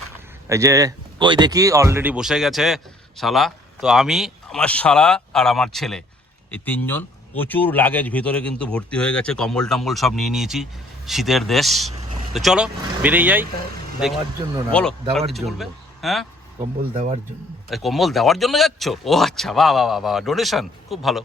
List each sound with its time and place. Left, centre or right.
0.4 s speech: centre
14.7 s speech: centre
16.6 s speech: centre
17.7 s speech: centre